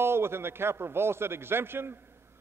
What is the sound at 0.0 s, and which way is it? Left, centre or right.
A man's voice, right.